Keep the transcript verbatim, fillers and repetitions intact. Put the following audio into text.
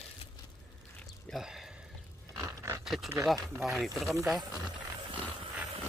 야, 제초제가 많이 들어갑니다.